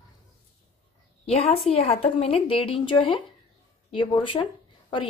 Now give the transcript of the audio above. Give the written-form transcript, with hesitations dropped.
यहाँ से यहाँ तक मैंने 1.5 इंच जो है ये पोर्शन और।